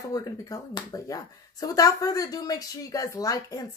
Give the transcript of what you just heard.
What we're going to be calling him. But yeah, so without further ado, make sure you guys like and